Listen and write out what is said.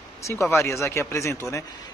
Cinco avarias aqui apresentou, né?